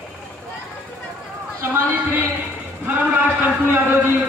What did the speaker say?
सम्मानित श्री धर्मराज टंटू यादव जी।